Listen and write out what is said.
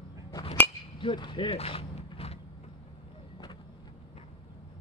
Good pitch.